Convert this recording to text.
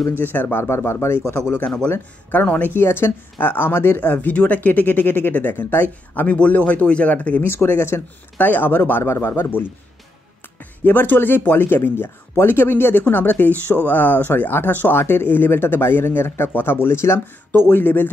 যে স্যার বারবার বারবার এই কথাগুলো কেন বলেন, কারণ অনেকেই আছেন আমাদের ভিডিওটা কেটে কেটে কেটে কেটে দেখেন, তাই আমি বললেও হয়তো ওই জায়গাটা থেকে মিস করে গেছেন, তাই আবারও বারবার বারবার বলি। এবার চলে যাই পলিক্যাব ইন্ডিয়া। পলিক্যাব ইন্ডিয়া দেখুন আমরা 2808-এর এই লেভেলটাতে বাইয়ারিংয়ের একটা কথা বলেছিলাম, তো ওই লেভেল।